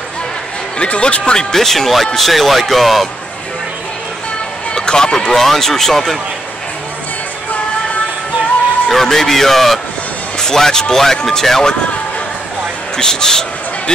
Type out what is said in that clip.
And it looks pretty bitchin', like, say, like a copper bronze or something. Or maybe flats black metallic. Because it's